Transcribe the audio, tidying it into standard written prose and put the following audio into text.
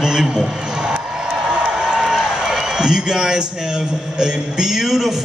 Unbelievable. You guys have a beautiful.